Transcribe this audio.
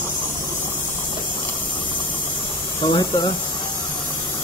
Hau heta.